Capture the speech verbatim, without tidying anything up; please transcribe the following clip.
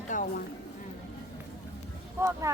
เก่ามา พวกเรา